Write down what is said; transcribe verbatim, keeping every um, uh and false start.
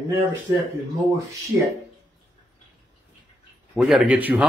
Never stepped in more shit. We got to get you home.